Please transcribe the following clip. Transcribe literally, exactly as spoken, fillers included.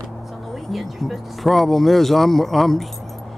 It's on the weekends. You're supposed to. Problem is, I'm I'm.